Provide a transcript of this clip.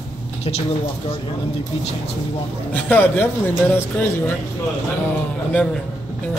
Catch you a little off guard here, an MVP chance when you walk in. Definitely, man. That's crazy, right? I never